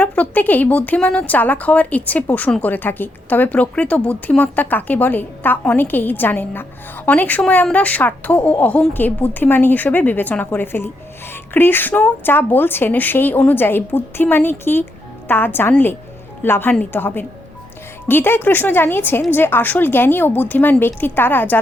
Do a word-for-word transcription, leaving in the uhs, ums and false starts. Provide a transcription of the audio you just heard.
প্রত্যেকেই বুদ্ধিমান ও চালাক হওয়ার ইচ্ছে পোষণ করে থাকি, তবে প্রকৃত বুদ্ধিমত্তা কাকে বলে তা অনেকেই জানেন না। অনেক সময় আমরা স্বার্থ ও অহংকে বুদ্ধিমানী হিসেবে বিবেচনা করে ফেলি। কৃষ্ণ যা বলছেন সেই অনুযায়ী বুদ্ধিমানী কি তা জানলে লাভান্বিত হবেন। গীতায় কৃষ্ণ জানিয়েছেন যে আসল জ্ঞানী ও বুদ্ধিমান ব্যক্তি তারা যারা।